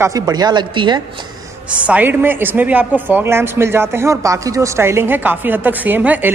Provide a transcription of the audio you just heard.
काफ़ी बढ़िया लगती है। साइड में इसमें भी आपको फॉग लैंप्स मिल जाते हैं और बाकी जो स्टाइलिंग है काफ़ी हद तक सेम है।